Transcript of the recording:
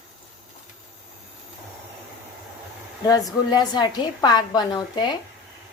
रसगुल्ल्यासाठी पाक बनवते.